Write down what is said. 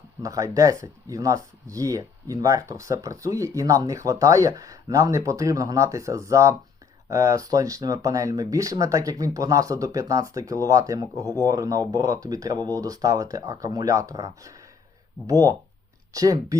нехай 10, і в нас є інвертор, все працює, і нам не вистачає, нам не потрібно гнатися за сонячними панелями більшими, так як він погнався до 15 кВт, я йому говорю наоборот, тобі треба було доставити акумулятора. Бо чим більше